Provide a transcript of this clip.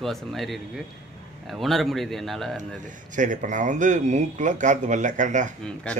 சுவாசம் மாதிரி இருக்குது, உணர முடியுது என்னால் அந்த இது. சரி, இப்போ நான் வந்து மூக்கில் காற்று வரல, கரெக்டாக? ம்.